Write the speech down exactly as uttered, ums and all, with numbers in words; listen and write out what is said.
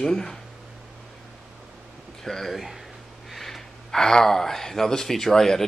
Okay. Ah, now this feature I added.